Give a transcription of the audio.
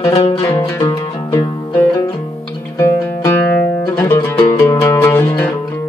(no speech)